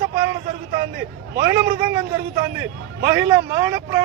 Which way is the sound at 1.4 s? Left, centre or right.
Right.